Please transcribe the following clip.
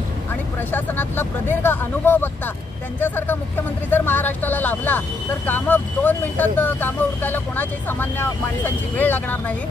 आणि प्रशासनातला प्रदीर्घ अनुभव बघता त्यांच्यासारखा मुख्यमंत्री जर महाराष्ट्राला लाभला तर कामं 2 मिनिटात कामं उरकायला कोणाच्याही सामान्य माणसांची वेळ लागणार नाही.